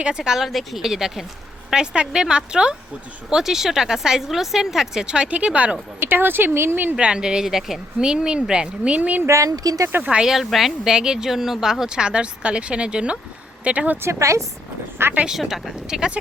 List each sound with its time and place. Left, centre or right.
0.1 s speech: centre
0.4 s speech: centre; by 5.5 s right
6.0 s speech: right
6.9 s speech: centre
9.0 s speech: right
9.2 s a woman's voice: right
10.0 s speech: right
10.4 s speech: centre; by 14.0 s right
14.0 s speech: right
15.3 s speech: centre